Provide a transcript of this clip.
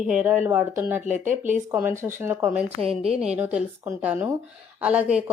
Hair oil వాడుతున్నట్లయితే please comment సెక్షన్లో comment చేయండి, నేను తెలుసుకుంటాను. అలాగే.